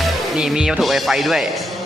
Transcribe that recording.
นี่มีวัตถุไฟด้วย